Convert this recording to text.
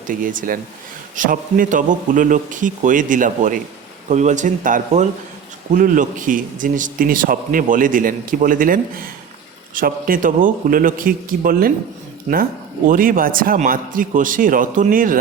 গিয়েছিলেন। স্বপ্নে তব কুললক্ষ্মী কয়ে দিলা পরে। কবি বলছেন তারপর কুললক্ষ্মী যিনি, তিনি স্বপ্নে বলে দিলেন, কি বলে দিলেন? স্বপ্নে তব কুললক্ষ্মী কি বললেন না, ওরে বাছা মাতৃকোষে রতনের।